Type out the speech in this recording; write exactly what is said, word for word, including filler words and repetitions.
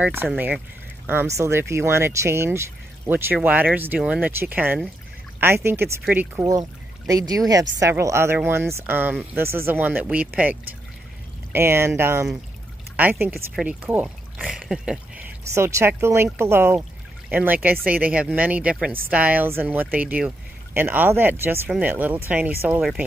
Parts in there, um, so that if you want to change what your water's doing, that you can. I think it's pretty cool. They do have several other ones. Um, this is the one that we picked, and um, I think it's pretty cool. So check the link below, and like I say, they have many different styles and what they do, and all that just from that little tiny solar panel.